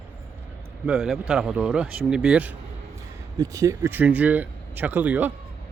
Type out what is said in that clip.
Böyle bu tarafa doğru. Şimdi 1, 2, 3. çakılıyor.